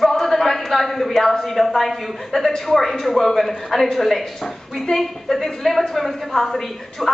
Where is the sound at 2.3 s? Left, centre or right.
Centre.